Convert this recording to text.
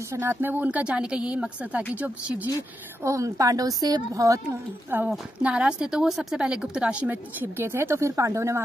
विश्वनाथ में वो उनका जाने का यही मकसद था कि जब शिवजी पांडव से बहुत नाराज थे तो वो सबसे पहले गुप्तकाशी में छिप गए थे, तो फिर पांडव ने वहाँ।